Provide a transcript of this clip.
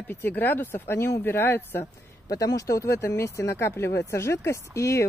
5 градусов они убираются, потому что вот в этом месте накапливается жидкость, и